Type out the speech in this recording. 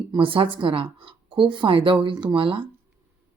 Massage करा, खूप फायदा होईल तुम्हाला.